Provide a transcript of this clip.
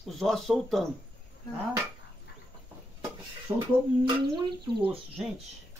Os ossos soltando, tá? Soltou muito osso, gente.